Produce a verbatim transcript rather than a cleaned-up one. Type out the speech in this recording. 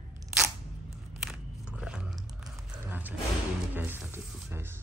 Bukaan sengaja ini guys, adikku guys.